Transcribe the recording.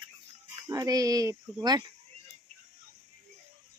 અરે ભગવાન.